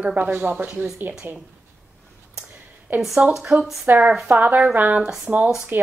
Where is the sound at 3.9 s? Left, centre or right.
Right.